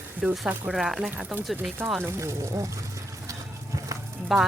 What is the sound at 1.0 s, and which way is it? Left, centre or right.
Speech, centre.